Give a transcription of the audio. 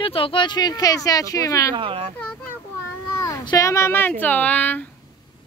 就走过去可以下去吗？太滑了。所以要慢慢走啊。